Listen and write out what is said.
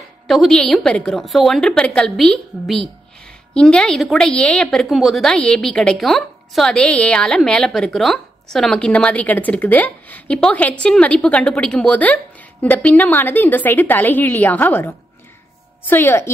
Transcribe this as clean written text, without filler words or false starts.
தொகுதியையும் பெருக்கிறோம். So 1 பெருக்கல் B B. இங்கே இது கூட ஏயை பெருக்கும் போது தான் ஏபி கிடைக்கும். ஸோ அதே ஏயால் மேலே பெருக்கிறோம். ஸோ நமக்கு இந்த மாதிரி கிடைச்சிருக்குது. இப்போ ஹெச்சின் மதிப்பு கண்டுபிடிக்கும் போது இந்த பின்னமானது இந்த சைடு தலைகீழியாக வரும். ஸோ